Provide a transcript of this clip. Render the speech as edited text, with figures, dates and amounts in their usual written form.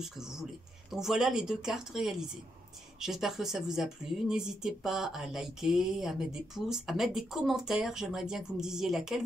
Ce que vous voulez. Donc voilà les deux cartes réalisées. J'espère que ça vous a plu. N'hésitez pas à liker, à mettre des pouces, à mettre des commentaires. J'aimerais bien que vous me disiez laquelle.